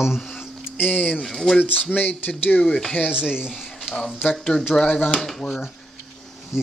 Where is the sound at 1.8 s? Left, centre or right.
Left.